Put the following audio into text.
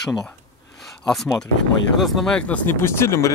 Осматривать маяк. Раз на маяк нас не пустили, мы